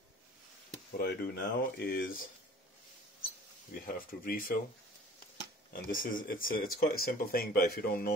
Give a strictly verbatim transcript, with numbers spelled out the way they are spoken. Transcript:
What I do now is we have to refill, and this is it's a, it's quite a simple thing, but if you don't know